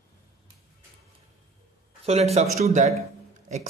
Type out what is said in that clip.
So let's substitute that. X.